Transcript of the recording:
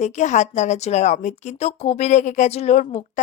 দেখে হাত নাড়াচ্ছিল। আর অমিত কিন্তু খুবই রেগে গেছিল, ওর মুখটা।